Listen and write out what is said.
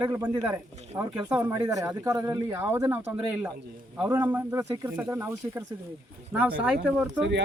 ಬಂದಿದ್ದಾರೆ, ಅವ್ರ ಕೆಲಸ ಅವ್ರು ಮಾಡಿದ್ದಾರೆ. ಅಧಿಕಾರದಲ್ಲಿ ಯಾವುದೇ ನಾವು ತೊಂದರೆ ಇಲ್ಲ. ಅವರು ನಮ್ಮ ಸ್ವೀಕರಿಸಿದ್ರೆ ನಾವು ಸ್ವೀಕರಿಸಿದ್ವಿ. ನಾವು ಸಾಹಿತ್ಯ ಹೊರತು.